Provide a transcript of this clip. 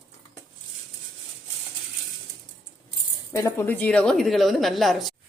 வெள்ளைப்பூண்டு, ஜீரகம் இதுகளை வந்து நல்லா அரைச்சி.